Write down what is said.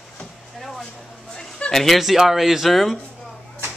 And here's the RA's room.